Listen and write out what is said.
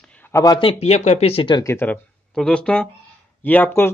अब आते हैं पीएफ कैपेसिटर की तरफ। तो दोस्तों ये आपको